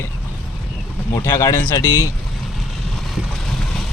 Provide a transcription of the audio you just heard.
मोठ्या गाड्यांसाठी.